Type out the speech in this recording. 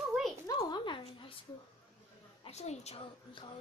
Oh wait, no, I'm not in high school. Actually, in college.